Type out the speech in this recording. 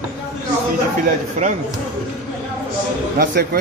Bifinho de filé de frango. Na sequência.